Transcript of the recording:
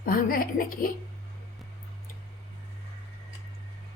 வாங்க இன்னைக்கு.